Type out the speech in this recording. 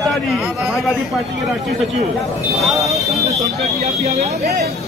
जी, Samajwadi party के राष्ट्रीय सचिव शंभू सोनकर जी, आप भी आवे।